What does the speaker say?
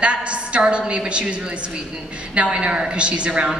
That startled me, but she was really sweet, and now I know her because she's around.